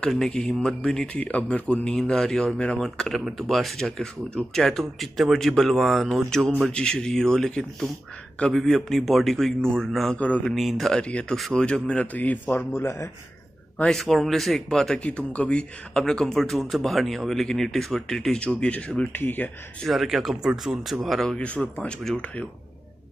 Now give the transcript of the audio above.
करने की हिम्मत भी नहीं थी। अब मेरे को नींद आ रही है और मेरा मन कर रहा है मैं दोबारा से जाके सो जाऊँ। चाहे तुम जितने मर्जी बलवान हो, जो मर्जी शरीर हो, लेकिन तुम कभी भी अपनी बॉडी को इग्नोर ना करो। अगर नींद आ रही है तो सो जाओ। मेरा तो यही फार्मूला है। हाँ, इस फॉर्मूले से एक बात है कि तुम कभी अपने कंफर्ट जोन से बाहर नहीं आओगे, लेकिन it is what it is, जो भी है जैसे भी ठीक है। इससे ज़्यादा क्या कंफर्ट जोन से बाहर आओगे, सुबह 5 बजे उठाए हो।